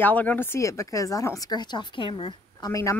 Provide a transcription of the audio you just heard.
Y'all are going to see it because I don't scratch off camera. I mean, I